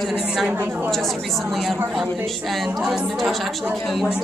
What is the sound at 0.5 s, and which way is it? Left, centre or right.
Speech, right.